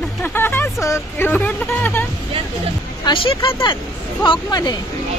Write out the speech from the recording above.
So cute. अशी खातात Fock मध्ये.